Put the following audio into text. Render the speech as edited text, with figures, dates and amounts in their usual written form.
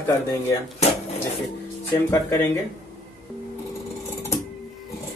कर देंगे। देखिए सेम कट करेंगे।